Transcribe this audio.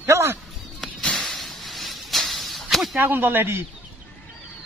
হেলা কই আগুন দলে দি।